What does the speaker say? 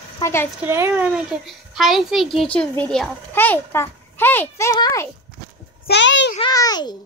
Hi guys, today we're making hide and seek YouTube video. Hey, say hi. Say hi.